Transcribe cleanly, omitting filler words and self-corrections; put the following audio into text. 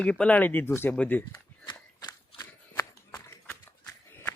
પલાળી દીધું છે બધું.